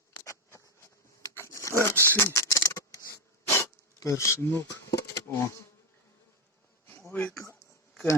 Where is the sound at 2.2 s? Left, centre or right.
Left.